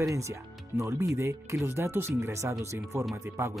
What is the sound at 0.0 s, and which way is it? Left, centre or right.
Speech, right.